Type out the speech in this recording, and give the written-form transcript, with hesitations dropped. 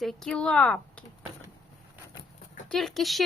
Які лапки. Тільки ще.